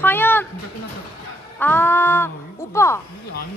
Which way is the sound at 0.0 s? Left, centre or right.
Centre.